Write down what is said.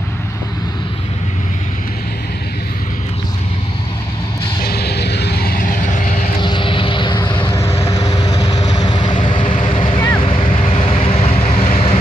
(no speech)